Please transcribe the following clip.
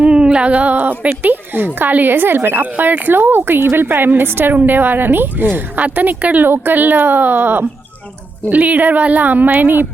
లాగా పెట్టి ఖాళీ చేసి వెళ్ళిపోయారు. అప్పట్లో ఒక evil prime minister ఉండేవారని, అతను ఇక్కడ లోకల్ లీడర్ వాళ్ళ అమ్మాయిని.